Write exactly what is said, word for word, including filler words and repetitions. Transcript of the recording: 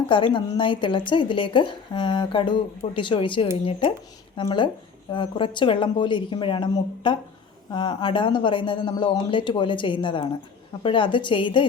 കറി നന്നായി തിളച്ച് ഇതിലേക്ക് കടു പൊട്ടിച്ചൊഴിച്ച് കഴിഞ്ഞിട്ട് നമ്മൾ കുറച്ച് വെള്ളം പോലെ ഇരിക്കുമ്പോഴാണ് മുട്ട അട എന്ന് പറയുന്നത് നമ്മൾ ഓംലെറ്റ് പോലെ ചെയ്യുന്നതാണ്. അപ്പോഴത് ചെയ്ത്.